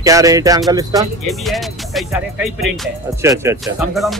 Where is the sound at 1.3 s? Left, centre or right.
Centre.